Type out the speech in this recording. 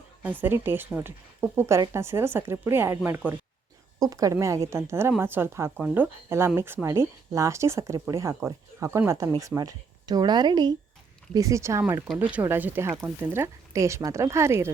ಒಂದ್ಸರಿ ಟೇಸ್ಟ್ ನೋಡಿರಿ. ಉಪ್ಪು ಕರೆಕ್ಟ್ ಅನ್ಸಿದ್ರೆ ಸಕ್ಕರೆ ಪುಡಿ ಆ್ಯಡ್ ಮಾಡ್ಕೊರಿ. ಉಪ್ಪು ಕಡಿಮೆ ಆಗಿತ್ತು ಅಂತಂದ್ರೆ ಮತ್ತೆ ಸ್ವಲ್ಪ ಹಾಕ್ಕೊಂಡು ಎಲ್ಲ ಮಿಕ್ಸ್ ಮಾಡಿ ಲಾಸ್ಟಿಗೆ ಸಕ್ಕರೆ ಪುಡಿ ಹಾಕೋರಿ. ಹಾಕೊಂಡು ಮತ್ತೆ ಮಿಕ್ಸ್ ಮಾಡಿರಿ. ಚೂಡ ರೆಡಿ. ಬಿಸಿ ಚಹಾ ಮಾಡಿಕೊಂಡು ಚೂಡ ಜೊತೆ ಹಾಕೊಂಡು ತಿಂದ್ರೆ ಟೇಸ್ಟ್ ಮಾತ್ರ ಭಾರಿ ಇರುತ್ತೆ.